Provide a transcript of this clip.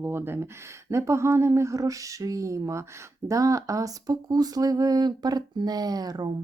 Колодами, непоганими грошима, да, спокусливим партнером.